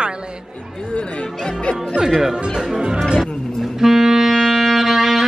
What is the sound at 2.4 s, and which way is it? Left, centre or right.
Speech, right.